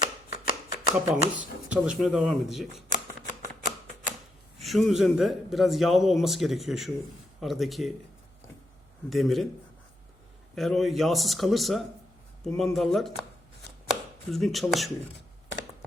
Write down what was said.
Kapağımız çalışmaya devam edecek. Şunun üzerinde biraz yağlı olması gerekiyor şu aradaki demirin. Eğer o yağsız kalırsa bu mandallar düzgün çalışmıyor.